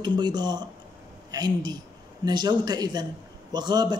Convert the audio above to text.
بيضاء عندي، نجوت إذن وغابت.